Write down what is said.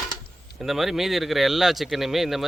இந்த மாதிரி மீதி இருக்கிற எல்லா சிக்கனுமே இந்த மாதிரி.